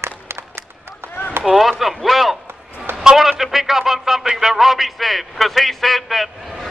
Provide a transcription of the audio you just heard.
Awesome. Well, I wanted to pick up on something that Robbie said, because he said that